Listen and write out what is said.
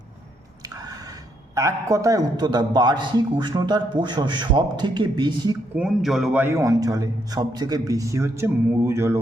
এক কথায় উত্তর দাও, বার্ষিক উষ্ণতার প্রসর সব থেকে বেশি কোন জলবায়ু অঞ্চলে? সব থেকে বেশি হচ্ছে মরু।